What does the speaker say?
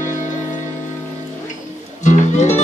(no speech)